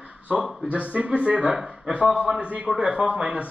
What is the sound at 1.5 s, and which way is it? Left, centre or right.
Speech, right.